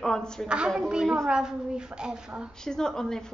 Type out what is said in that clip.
Answering. I haven't been on Ravelry forever. She's not on there.